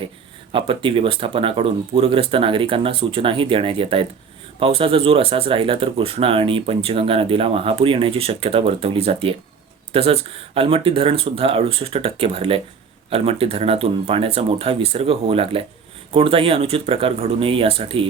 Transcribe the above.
आपत्ती व्यवस्थापनाकडून पूरग्रस्त नागरिकांना सूचनाही देण्यात येत आहेत. पावसाचा जोर असाच राहिला तर कृष्णा आणि पंचगंगा नदीला महापूर येण्याची शक्यता वर्तवली जाते. तसंच अलमट्टी धरणसुद्धा 68% भरलंय. अलमट्टी धरणातून पाण्याचा मोठा विसर्ग होऊ लागलाय. कोणताही अनुचित प्रकार घडू नये यासाठी.